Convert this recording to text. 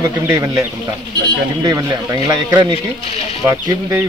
Kim dei ban leh kumta. Kim dei ban leh kumta. Ngi la ïakren ïa ki ba kim dei.